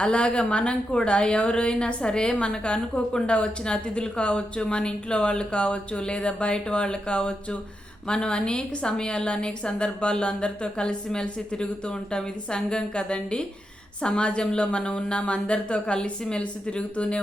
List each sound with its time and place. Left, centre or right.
0.0 s a woman's voice: left